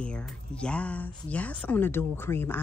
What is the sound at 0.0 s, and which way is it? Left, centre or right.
A woman's voice, centre.